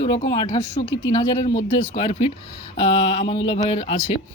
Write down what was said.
ওরকম 2800 কি 3000-এর মধ্যে স্কোয়ার ফিট আমানুল্লাহ ভাইয়ের আছে।